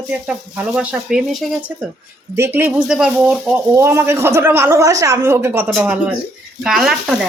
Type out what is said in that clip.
একটা ভালোবাসা প্রেম এসে গেছে তো, দেখলেই বুঝতে পারবো ও আমাকে কতটা ভালোবাসে, আমি ওকে কতটা ভালোবাসি। কালারটা দেখ।